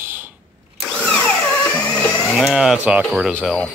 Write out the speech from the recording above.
Nah, that's awkward as hell.